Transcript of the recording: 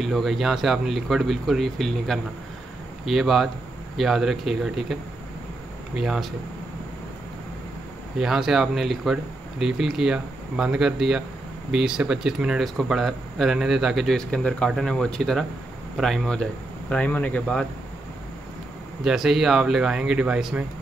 होगा। यहाँ से आपने लिक्विड बिल्कुल रीफिल नहीं करना, ये बात याद रखिएगा, ठीक है। यहाँ से आपने लिक्विड रीफ़िल किया, बंद कर दिया। 20 से 25 मिनट इसको पड़ा रहने दे ताकि जो इसके अंदर कॉटन है वो अच्छी तरह प्राइम हो जाए। प्राइम होने के बाद जैसे ही आप लगाएंगे डिवाइस में।